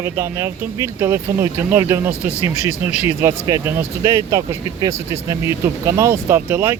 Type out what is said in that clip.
Даний автомобіль, телефонуйте 097 606 25 99. Також підписуйтесь на мій YouTube канал, ставте лайк.